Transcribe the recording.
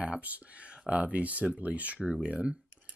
These simply screw in.